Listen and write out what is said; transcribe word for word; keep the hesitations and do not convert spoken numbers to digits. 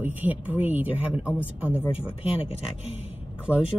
You can't breathe. You're having almost on the verge of a panic attack. Close your